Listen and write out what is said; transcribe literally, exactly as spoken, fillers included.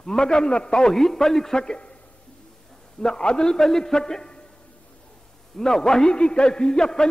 मगर न तौहीद पर लिख सके, न अदल पर लिख सके, न वही की कैफियत पर।